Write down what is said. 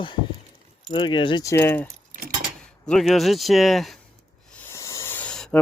Drugie życie. Drugie życie.